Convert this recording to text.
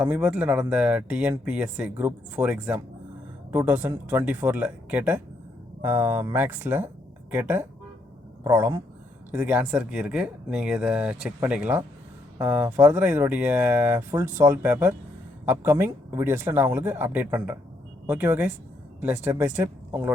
சமீபத்தில் நடந்த TNPSC group 4 exam 2024இல் கேட்ட மேக்ஸில் கேட்ட ப்ராப்ளம். இதுக்கு ஆன்சர் கீ இருக்குது, நீங்கள் இதை செக் பண்ணிக்கலாம். ஃபர்தராக இதனுடைய full solve paper upcoming வீடியோஸில் நான் உங்களுக்கு அப்டேட் பண்ணுறேன். ஓகே கைஸ், இல்லை step by step உங்களோட.